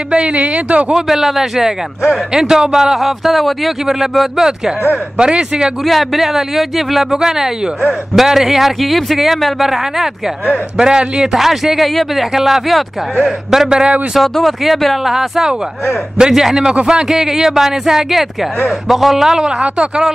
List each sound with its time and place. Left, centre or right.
0.1 s a man's voice: right
0.9 s speech: centre
4.4 s speech: centre
5.9 s a man's voice: centre
10.8 s a man's voice: centre
11.3 s a man's voice: centre
14.2 s a man's voice: centre